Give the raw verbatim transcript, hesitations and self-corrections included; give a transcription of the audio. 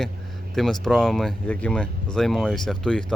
Тими справами, якими займаюся, хто їх там.